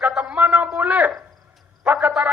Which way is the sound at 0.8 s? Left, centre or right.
Right.